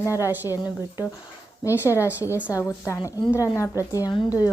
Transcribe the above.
ರಾಶಿಯನ್ನು ಬಿಟ್ಟು ಮೇಷರಾಶಿಗೆ ಸಾಗುತ್ತಾನೆ. ಇಂದ್ರನ ಪ್ರತಿಯೊಂದು.